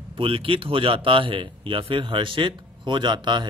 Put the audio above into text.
पुलकित हो जाता है या फिर हर्षित हो जाता है।